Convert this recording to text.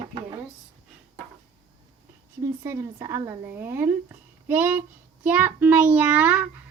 Yapıyoruz. Şimdi sarımızı alalım ve yapmaya.